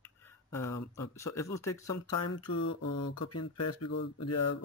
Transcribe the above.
So it will take some time to copy and paste because there are